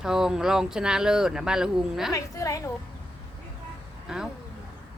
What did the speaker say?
ทองรองชนะเลิศนะบ้านละหุงนะ ทำไมซื้ออะไรให้หนู เอ้า